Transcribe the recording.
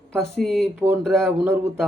பசி போன்ற உணர்வு.